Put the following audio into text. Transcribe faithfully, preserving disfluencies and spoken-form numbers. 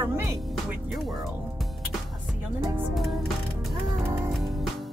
Me with your world. I'll see you on the next one. Bye.